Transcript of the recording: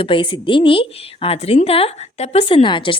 ಬಯಸಿದ್ದೇನೆ. ಆದ್ದರಿಂದ ತಪಸ್ಸನ್ನು ಆಚರಿಸ.